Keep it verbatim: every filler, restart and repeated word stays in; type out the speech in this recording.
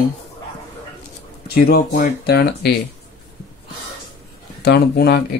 Zero point ત્રણ એ ત્રણ પૂર્ણાંક.